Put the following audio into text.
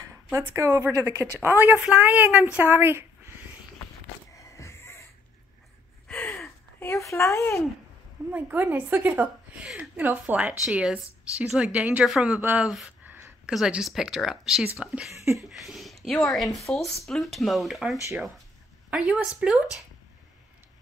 Let's go over to the kitchen. Oh, you're flying. I'm sorry. You're flying. Oh my goodness, look at how flat she is. She's like danger from above because I just picked her up. She's fine. You are in full sploot mode, aren't you? Are you a sploot?